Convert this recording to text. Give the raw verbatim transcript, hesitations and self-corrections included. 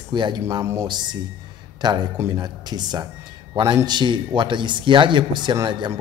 Siku ya Jumamosi tarehe kumi na tisa. Wananchi watajisikiaje kuhusiana na jambo?